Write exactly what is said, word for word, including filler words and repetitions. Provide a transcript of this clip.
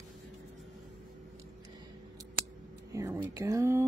Here we go.